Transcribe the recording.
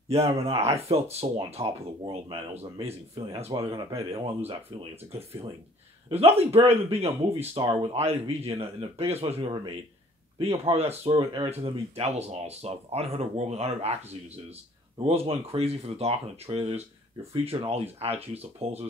Yeah, man, I felt so on top of the world, man. It was an amazing feeling. That's why they're going to beg. They don't want to lose that feeling. It's a good feeling. There's nothing better than being a movie star with I and VJ in the biggest question ever made. Being a part of that story with Eriton and the Devils and all that stuff. Unheard of world, unheard of actors uses. The world's going crazy for the doc and the trailers. You're featured in all these ad shoots, the posters.